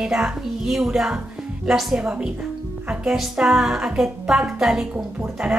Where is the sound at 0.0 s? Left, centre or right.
Centre.